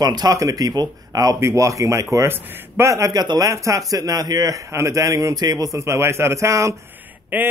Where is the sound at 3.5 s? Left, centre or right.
Right.